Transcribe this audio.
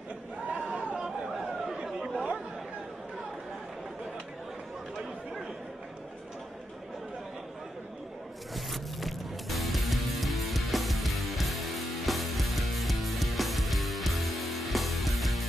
Are you serious?